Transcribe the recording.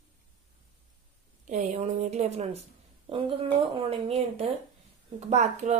ഏയ് ഉണങ്ങിയിട്ടില്ലേ ഫ്രണ്ട്സ്? നമുക്കൊന്ന് ഉണങ്ങിയിട്ട് നമുക്ക് ബാക്കിയുള്ള.